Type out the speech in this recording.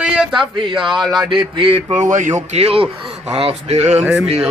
Creator fi all of the people weh yuh kill. Ask dem still.